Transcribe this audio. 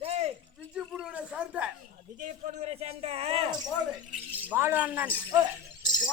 விஜயபுரோட சேர்ந்த விஜயபுரரை சேர்ந்த பாலு அண்ணன்.